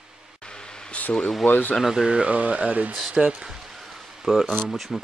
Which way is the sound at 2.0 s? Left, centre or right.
Right.